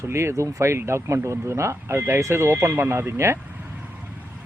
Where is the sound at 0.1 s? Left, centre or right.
Right.